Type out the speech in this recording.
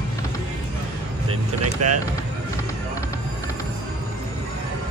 Then connect that.